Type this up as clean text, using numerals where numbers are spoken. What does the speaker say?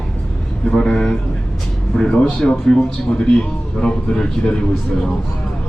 이번엔 우리 러시아 불곰 친구들이 여러분들을 기다리고 있어요.